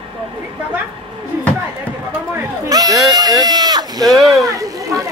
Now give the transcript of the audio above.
Baba.